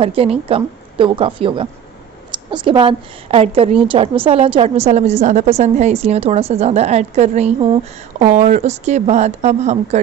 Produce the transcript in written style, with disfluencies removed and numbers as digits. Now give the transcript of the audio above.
के नहीं कम, तो वो काफ़ी होगा। उसके बाद ऐड कर रही हूँ चाट मसाला। चाट मसाला मुझे ज़्यादा पसंद है इसलिए मैं थोड़ा सा ज़्यादा ऐड कर रही हूँ। और उसके बाद अब हम कर